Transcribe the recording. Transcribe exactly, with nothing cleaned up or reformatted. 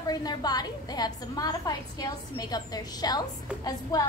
Covering their body, they have some modified scales to make up their shells, as well.